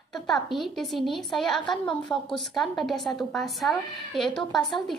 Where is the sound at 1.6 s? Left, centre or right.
Left.